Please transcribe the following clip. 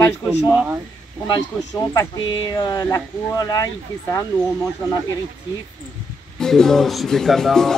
Fromage cochon, fromage cochon, pâté la cour, la, i fé sa, nou, on mange en apéritif. I manz sivé kanar.